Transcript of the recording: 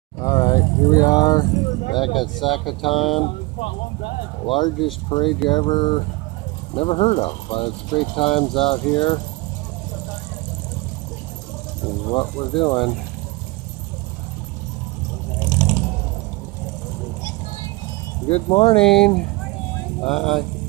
All right, here we are back at Sacaton, largest parade you ever never heard of, but it's great times out here. This is what we're doing. Good morning. Hi.